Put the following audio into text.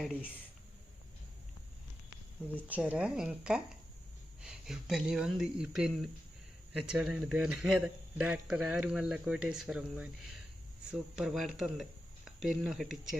ఇది ఇచ్చారా? ఇంకా భలే ఉంది ఈ పెన్. అది చూడండి, దాని మీద డాక్టర్ ఆరుమల్ల కోటేశ్వరమ్మ అని సూపర్ పడుతుంది. పెన్ ఒకటి ఇచ్చారు.